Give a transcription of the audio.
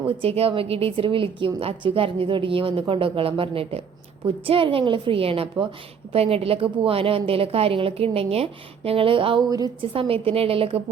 ഉച്ചയ്ക്ക് ആകുമ്പോഴേക്ക് ടീച്ചർ വിളിക്കും, അച്ചു കരഞ്ഞു തുടങ്ങി വന്ന് കൊണ്ടുപോയിക്കോളാൻ പറഞ്ഞിട്ട്. അപ്പോൾ ഉച്ച വരെ ഞങ്ങൾ ഫ്രീ ആണ്. അപ്പോൾ ഇപ്പോൾ എങ്ങോട്ടിലൊക്കെ പോകാനോ എന്തെങ്കിലും കാര്യങ്ങളൊക്കെ ഉണ്ടെങ്കിൽ ഞങ്ങൾ ആ ഒരു ഉച്ച സമയത്തിനിടയിലൊക്കെ.